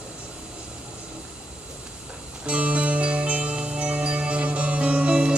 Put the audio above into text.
(no speech)